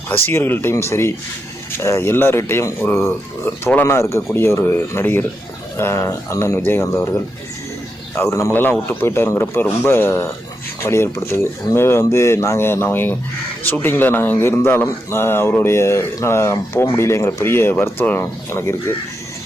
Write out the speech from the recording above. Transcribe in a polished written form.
ரசிகர்கள்ட்டையும் சரி, எல்லார்கிட்டையும் ஒரு தோழனாக இருக்கக்கூடிய ஒரு நடிகர் அண்ணன் விஜயகாந்த் அவர்கள். அவர் நம்மளெல்லாம் விட்டு போயிட்டாருங்கிறப்ப ரொம்ப வலி ஏற்படுத்துது. உண்மையாகவே வந்து நாங்கள் ஷூட்டிங்கில் நாங்கள் இங்கே இருந்தாலும் நான் அவருடைய என்னால் போக முடியலைங்கிற பெரிய வருத்தம் எனக்கு இருக்குது.